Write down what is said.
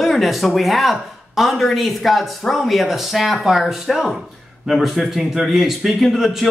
Clearness. So we have underneath God's throne, we have a sapphire stone. Numbers 15:38. Speaking to the